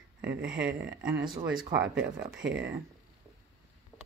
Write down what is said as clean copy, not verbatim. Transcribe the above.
Over here, and there's always quite a bit of it up here.